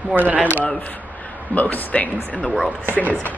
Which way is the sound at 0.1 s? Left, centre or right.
Right.